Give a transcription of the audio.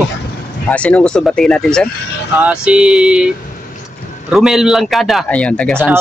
Sinong gusto batiin natin, sir? Si Romel Langkada. Ayun, taga saan?